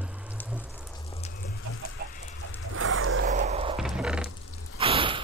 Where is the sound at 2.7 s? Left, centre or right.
Right.